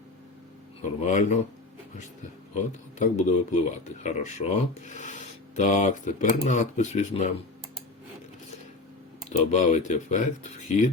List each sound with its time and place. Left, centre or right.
0.8 s speech: left
2.6 s speech: left
9.4 s speech: left